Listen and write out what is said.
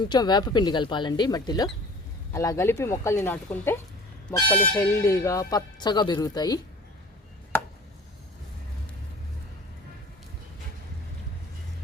కొంచెం వేపపిండి కలపాలండి మట్టిలో. అలా కలిపి మొక్కల్ని నాటుకుంటే మొక్కలు హెల్దీగా పచ్చగా పెరుగుతాయి.